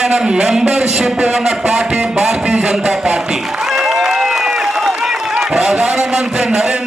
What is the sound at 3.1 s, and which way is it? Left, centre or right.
Applause, centre.